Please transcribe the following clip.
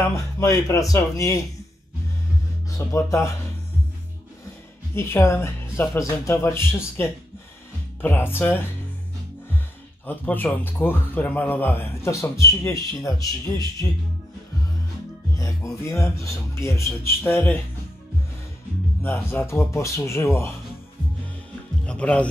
W mojej pracowni, sobota, i chciałem zaprezentować wszystkie prace od początku, które malowałem. To są 30 na 30. Jak mówiłem, to są pierwsze cztery. Na zatło posłużyło obrazy.